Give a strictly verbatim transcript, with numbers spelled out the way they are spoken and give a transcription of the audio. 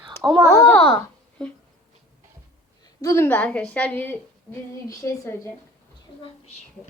Ama arada Aa! Durun bir arkadaşlar, bir, bir, bir şey söyleyeceğim. Bir şey.